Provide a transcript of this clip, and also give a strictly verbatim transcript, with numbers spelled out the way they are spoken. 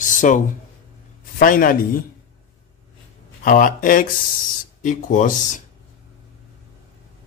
So finally, our x equals.